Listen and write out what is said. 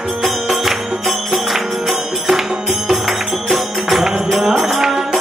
भज.